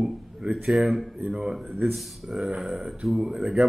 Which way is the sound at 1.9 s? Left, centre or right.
Centre.